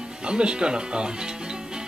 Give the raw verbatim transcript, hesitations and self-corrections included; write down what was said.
I'm just gonna uh,